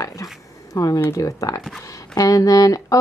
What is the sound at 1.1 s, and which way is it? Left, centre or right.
Speech, left.